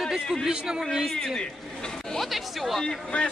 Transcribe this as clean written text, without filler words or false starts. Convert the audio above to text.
Десь в публічному місці. Вот и все.